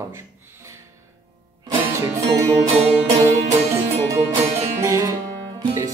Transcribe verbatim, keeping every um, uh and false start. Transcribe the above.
Kalmış. Re çek, sol, do, do, do, do çek, sol, do, do çek, mi. Es.